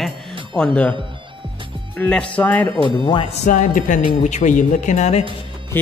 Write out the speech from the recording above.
On the left side or the right side, depending which way you're looking at it.